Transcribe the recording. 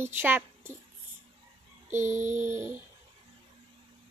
Sharp teeth. Eh.